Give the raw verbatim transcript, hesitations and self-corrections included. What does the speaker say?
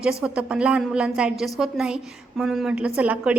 Adjust होतं, पण लहान मुलांचा ॲडजस्ट होत नाही, म्हणून म्हटलं चला कढी.